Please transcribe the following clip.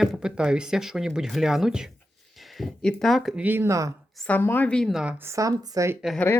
Я попитаюся що-нибудь глянуть. І так, війна, сама війна, сам цей егрегор.